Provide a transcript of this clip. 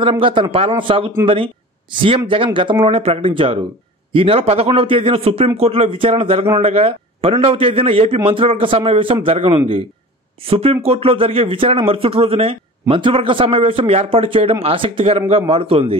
కేంద్రంగా తన పాలన సాగుతుందని సీఎం జగన్ గతంలోనే ప్రకటించారు. ఈ నెల 11వ తేదీన సుప్రీంకోర్టులో విచారణ జరగనుండగా 12వ తేదీన ఏపీ మంత్రివర్గ సమావేశం జరగనుంది. సుప్రీంకోర్టులో జరిగే విచారణ మరుసటి రోజునే మంత్రివర్గ సమావేశం ఏర్పాటు చేయడం ఆసక్తికరంగా మారుతోంది.